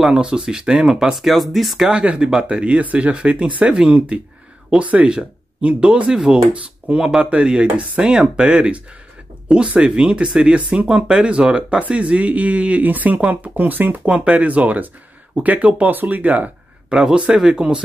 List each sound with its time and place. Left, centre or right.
0.0 s speech: centre
1.9 s speech: centre; by 14.0 s right
14.0 s speech: right
16.9 s speech: centre